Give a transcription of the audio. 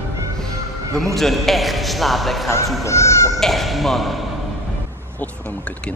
We moeten een echte slaapplek gaan zoeken voor echte mannen. Godverdomme kutkind.